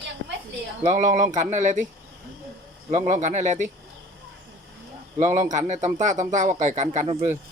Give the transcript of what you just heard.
ลองขันได้เลยติ ลองขันได้เลยติ ลองขันในตำต้าว่าไก่ขันขันมันปลือ